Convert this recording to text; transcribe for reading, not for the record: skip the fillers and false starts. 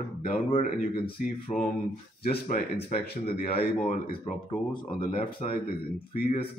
Downward, and you can see from just by inspection that the eyeball is proptosed. On the left side, there's inferior